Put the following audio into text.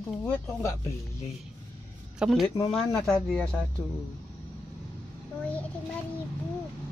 Duit kok nggak beli? Kamu Duitmu mana tadi ya satu? Duit 5.000.